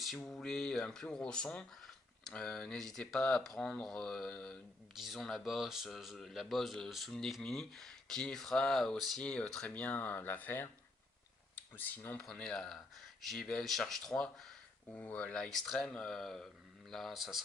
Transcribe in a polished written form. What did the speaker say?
Si vous voulez un plus gros son, n'hésitez pas à prendre, disons, la Bose SoundLink Mini, qui fera aussi très bien l'affaire. Ou sinon, prenez la JBL Charge 3 ou la Extreme, là ça sera.